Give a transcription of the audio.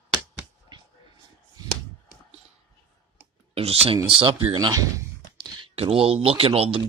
I'm just setting this up, you're gonna get a little look at all the